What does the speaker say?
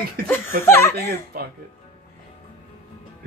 He just puts everything in his pocket.